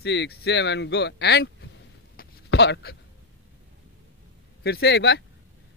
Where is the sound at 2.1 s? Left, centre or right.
Left.